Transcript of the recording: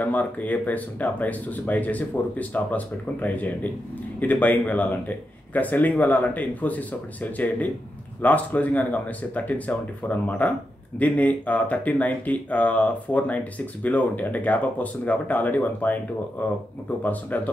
గ్లెన్మార్క్ ఏ price ఉంటే ఆ price చూసి బై చేసి 4 rupees stop loss పెట్టుకుని ట్రై చేయండి. ఇది బయింగ్ వెళ్ళాలంటే. ఇక సెల్లింగ్ వెళ్ళాలంటే ఇన్ఫోసిస్ ఒకటి సెల్ చేయండి. లాస్ట్ క్లోజింగ్ అని గమనిస్తే 1374 అనమాట. దీన్ని 1390 496 బిలో ఉంటే, అంటే గ్యాప్ అప్ వస్తుంది కాబట్టి ఆల్రెడీ 1.2% ఎంతో.